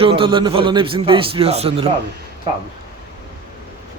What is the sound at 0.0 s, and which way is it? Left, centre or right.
A man's voice, centre.